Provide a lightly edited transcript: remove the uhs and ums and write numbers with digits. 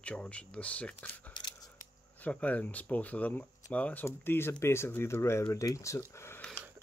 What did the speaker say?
George the Sixth. Threepence, both of them. So these are basically the rarer dates.